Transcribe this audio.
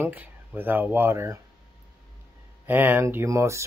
Without water, and you most